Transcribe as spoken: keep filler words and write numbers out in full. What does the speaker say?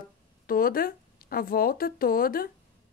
Toda a volta toda.